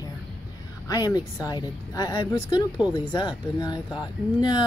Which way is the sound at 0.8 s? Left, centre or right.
Centre.